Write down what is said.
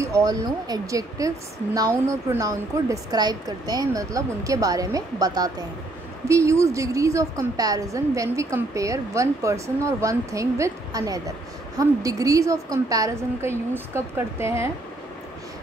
All know adjectives noun और pronoun को describe करते हैं, मतलब उनके बारे में बताते हैं। We use degrees of comparison when we compare one person or one thing with another. हम degrees of comparison का यूज़ कब करते हैं?